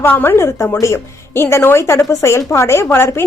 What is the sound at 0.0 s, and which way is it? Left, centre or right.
A woman's voice, left.